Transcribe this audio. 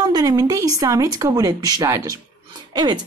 Döneminde İslamiyet'i kabul etmişlerdir. Evet.